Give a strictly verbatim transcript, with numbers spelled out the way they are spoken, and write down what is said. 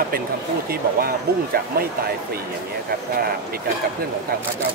เป็นคำพูดที่บอกว่าบุ้งจะไม่ตายฟรีอย่างเงี้ยครับถ้ามีการขับเคลื่อนของทางพรรคก้าว